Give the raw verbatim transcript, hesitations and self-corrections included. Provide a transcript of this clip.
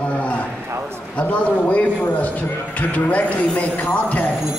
Uh, another way for us to, to directly make contact with.